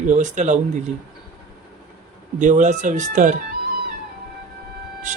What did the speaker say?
व्यवस्था लावून दिली. देवळाचा विस्तार.